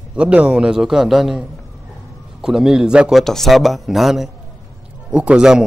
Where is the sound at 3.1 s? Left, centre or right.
Centre.